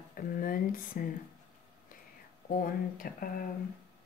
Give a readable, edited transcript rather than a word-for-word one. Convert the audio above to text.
Münzen. Und